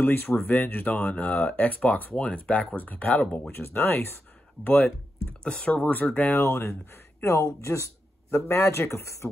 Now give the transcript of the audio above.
Released Revenged on Xbox One. It's backwards compatible, which is nice, but the servers are down, and, you know, just the magic of